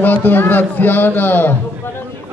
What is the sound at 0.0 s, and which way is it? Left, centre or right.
A man's voice, left.